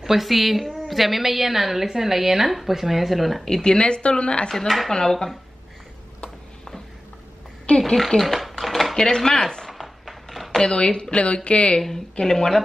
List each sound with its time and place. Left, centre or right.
0.0 s a woman's voice: centre
3.6 s speech: left
4.5 s speech: centre
7.8 s speech: centre
8.2 s a sound: centre
8.9 s speech: centre
9.7 s a sound: centre
10.6 s speech: left
12.2 s speech: centre